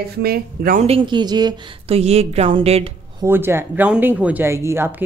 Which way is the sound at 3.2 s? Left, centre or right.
Centre.